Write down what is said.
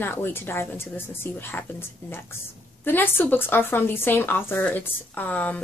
Not wait to dive into this and see what happens next. The next two books are from the same author. It's